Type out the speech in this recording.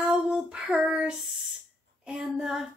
Owl purse and the